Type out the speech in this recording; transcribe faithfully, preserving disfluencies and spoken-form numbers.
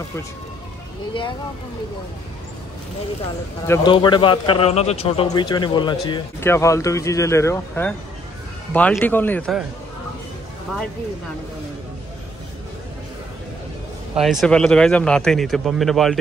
सब कुछ। ले जाएगा कौन ले जाएगा? मेरी तो हालत खराब। जब दो बड़े बात कर रहे हो ना तो छोटों के बीच में नहीं बोलना चाहिए। क्या फालतू की चीजें ले रहे हो हैं? बाल्टी कौन ले जाता है? बाल्टी नहाने धोने के लिए। हाँ, इससे पहले तो गाइस हम नहाते ही नहीं थे, मम्मी ने बाल्टी।